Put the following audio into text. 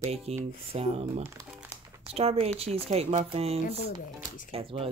Baking some strawberry cheesecake muffins and blueberry cheesecake, as well.